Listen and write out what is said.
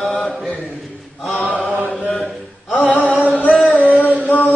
Ale.